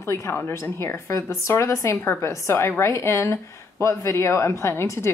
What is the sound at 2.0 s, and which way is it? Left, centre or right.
A woman's voice, left.